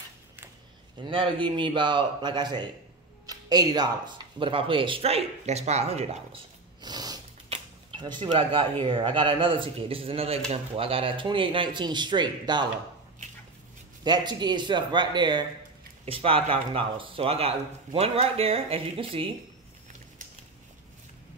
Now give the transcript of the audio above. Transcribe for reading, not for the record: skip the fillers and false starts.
And that'll give me about, like I said, $80. But if I play it straight, that's $500. Let's see what I got here. I got another ticket. This is another example. I got a 28.19 straight dollar. That ticket itself right there is $5,000. So I got one right there, as you can see.